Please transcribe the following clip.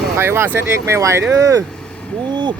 ใครว่า ZX ไม่ไหวเด้ออู้